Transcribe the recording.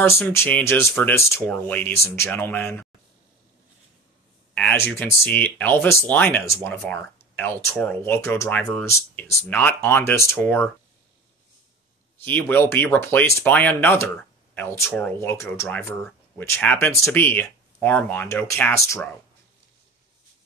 Are some changes for this tour, ladies and gentlemen. As you can see, Elvis Lainez, one of our El Toro Loco drivers, is not on this tour. He will be replaced by another El Toro Loco driver, which happens to be Armando Castro.